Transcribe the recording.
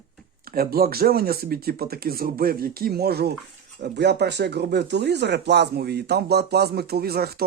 Блок живлення собі, типу, такий зробив, який можу. Бо я перше як робив телевізори плазмові, і там в плазмових телевізорах.